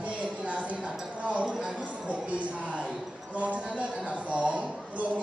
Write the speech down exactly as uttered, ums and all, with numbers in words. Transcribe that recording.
ภทกีฬาเซปักตะกร้อรุ่นอายุ สิบหก ปีชาย รองชนะเลิศอันดับ สองโรง